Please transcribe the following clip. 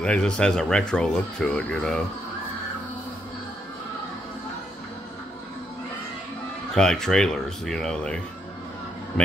That just has a retro look to it, you know. Kind of like trailers, you know, they